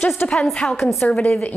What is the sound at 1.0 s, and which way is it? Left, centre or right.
Speech, left.